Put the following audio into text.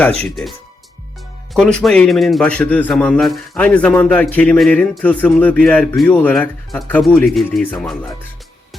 Şiddet. Konuşma eyleminin başladığı zamanlar aynı zamanda kelimelerin tılsımlı birer büyü olarak kabul edildiği zamanlardır.